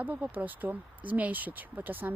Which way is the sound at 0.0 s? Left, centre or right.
Right.